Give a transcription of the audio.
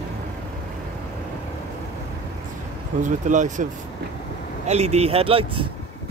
Comes with the likes of LED headlights.